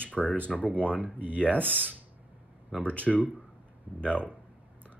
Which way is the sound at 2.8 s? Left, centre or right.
Left.